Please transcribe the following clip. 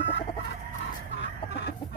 (no speech)